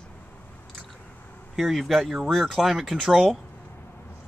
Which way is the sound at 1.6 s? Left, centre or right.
Centre.